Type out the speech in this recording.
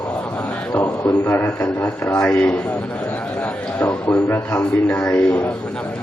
ต่อคุณพระรัตนตรัย ต่อคุณพระธรรมวินัย